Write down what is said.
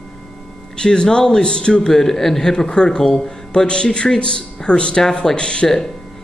She is not only stupid and hypocritical, but she treats her staff like shit.